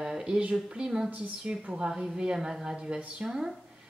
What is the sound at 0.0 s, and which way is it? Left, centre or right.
Speech, centre.